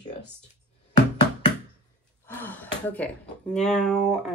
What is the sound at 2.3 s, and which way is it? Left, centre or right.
Speech, centre.